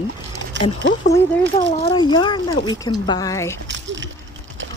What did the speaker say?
And hopefully there's a lot of yarn that we can buy.